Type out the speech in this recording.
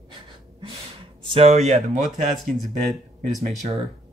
So yeah, the multitasking's a bit, let me just make sure.